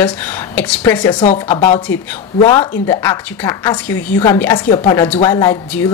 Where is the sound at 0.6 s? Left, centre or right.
Centre.